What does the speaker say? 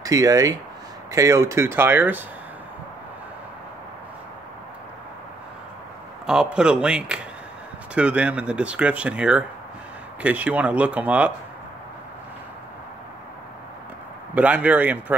TA KO2 tires. I'll put a link to them in the description here in case you want to look them up. But I'm very impressed.